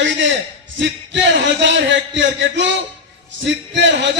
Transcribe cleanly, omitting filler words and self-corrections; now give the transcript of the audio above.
આવીને 70,000 હેક્ટેર, કેટલું? 70,000.